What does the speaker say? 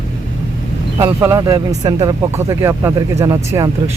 Alfalah driving সেন্টারের পক্ষ থেকে আপনাদেরকে জানাচ্ছি আন্তরিক।